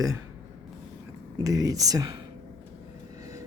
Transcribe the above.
Дивіться.